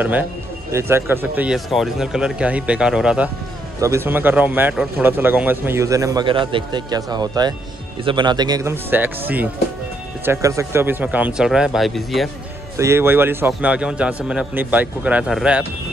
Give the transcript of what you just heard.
में। तो ये चेक कर सकते हो, ये इसका ओरिजिनल कलर क्या ही बेकार हो रहा था। तो अब इसमें मैं कर रहा हूँ मैट और थोड़ा सा लगाऊंगा इसमें यूज़र नेम वगैरह, देखते हैं कैसा होता है। इसे बना देंगे एकदम सेक्सी। तो चेक कर सकते हो, अभी इसमें काम चल रहा है, भाई बिजी है। तो ये वही वाली शॉप में आ गया हूँ जहाँ से मैंने अपनी बाइक को कराया था रैप।